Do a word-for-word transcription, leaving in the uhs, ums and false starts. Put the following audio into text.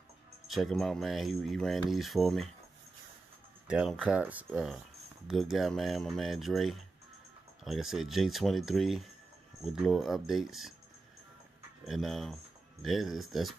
Check him out, man. He, he ran these for me. Got them cots. Uh, good guy, man. My man Dre. Like I said, J twenty-three with little updates. And uh, yeah, that's, that's